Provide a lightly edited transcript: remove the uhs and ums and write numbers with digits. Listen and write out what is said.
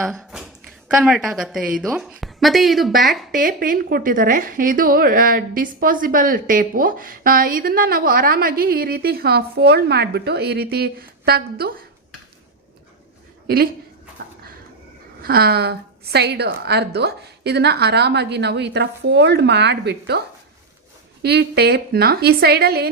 Convert ಆಗುತ್ತೆ ಇದು. ಮತ್ತು ಇದು ಬ್ಯಾಕ್ ಟೇಪ್ ಏನು ಕೊಟ್ಟಿದ್ದಾರೆ, ಇದು ಡಿಸ್ಪೋಸಿಬಲ್ ಟೇಪು. ಇದನ್ನು ನಾವು ಆರಾಮಾಗಿ ಈ ರೀತಿ ಫೋಲ್ಡ್ ಮಾಡಿಬಿಟ್ಟು, ಈ ರೀತಿ ತೆಗೆದು, ಇಲ್ಲಿ ಸೈಡ್ ಅರ್ದು, ಇದನ್ನು ಆರಾಮಾಗಿ ನಾವು ಈ ಥರ ಫೋಲ್ಡ್ ಮಾಡಿಬಿಟ್ಟು, ಈ ಟೇಪ್ನ ಈ ಸೈಡಲ್ಲಿ.